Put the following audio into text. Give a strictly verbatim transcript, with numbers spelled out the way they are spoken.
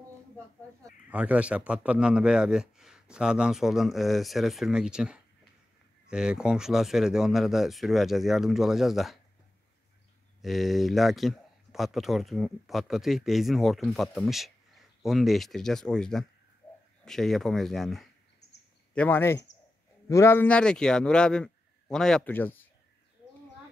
Arkadaşlar pat patından da bayağı bir sağdan soldan e, sera sürmek için e, komşular söyledi. Onlara da sürüvereceğiz. Yardımcı olacağız da. E, lakin pat pat hortumu, pat patı benzin hortumu patlamış. Onu değiştireceğiz. O yüzden bir şey yapamayız yani. Değil mi anne? Nur abim nerede ki ya? Nur abim ona yaptıracağız.